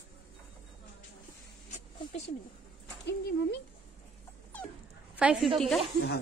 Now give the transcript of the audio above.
550 का।